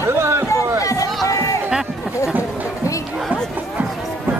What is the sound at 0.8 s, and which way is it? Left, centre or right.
Run, left.